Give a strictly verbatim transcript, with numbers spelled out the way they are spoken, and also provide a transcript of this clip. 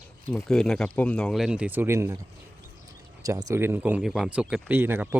เมื่อคืนนะครับผมน้องเล่นที่สุรินทร์นะครับ จากสุรินทร์คงมีความสุข happy นะครับผม.